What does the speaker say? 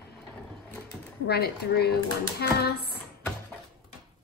Run it through one pass.